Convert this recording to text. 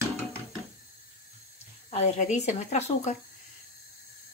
A derretirse nuestro azúcar.